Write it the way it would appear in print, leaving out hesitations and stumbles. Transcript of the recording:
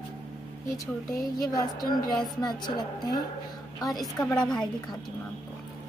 ये छोटे, ये वेस्टर्न ड्रेस में अच्छे लगते हैं। और इसका बड़ा भाई दिखाती हूँ आपको।